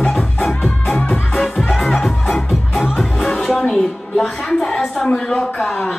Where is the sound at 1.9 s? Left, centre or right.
Centre.